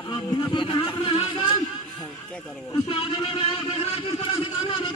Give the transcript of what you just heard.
क्या करो? उसको आगे ले रहे हैं, देखना किस तरह से कामयाब।